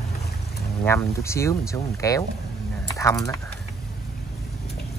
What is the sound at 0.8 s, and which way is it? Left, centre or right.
Speech, centre.